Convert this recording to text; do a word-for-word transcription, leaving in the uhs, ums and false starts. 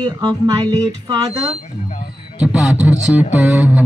Of my late father. Kipa thu chi to.